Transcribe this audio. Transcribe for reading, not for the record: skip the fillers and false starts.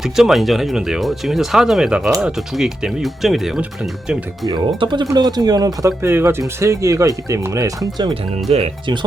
득점만 인정을 해주는데요. 지금 현재 4점에다가 저 2개 있기 때문에 6점이 돼요. 첫 번째 플레이는 6점이 됐고요. 첫 번째 플레이 같은 경우는 바닥패가 지금 3개가 있기 때문에 3점이 됐는데 지금